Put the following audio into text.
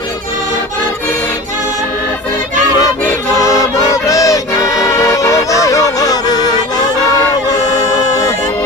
Minha madrinha, olá, olá, olá, olá.